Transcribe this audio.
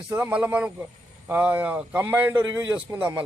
మళ్ళీ మనం combined review చేసుకుందాం మళ్ళీ.